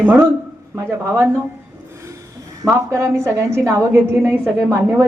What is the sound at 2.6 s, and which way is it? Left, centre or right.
A woman's voice, right.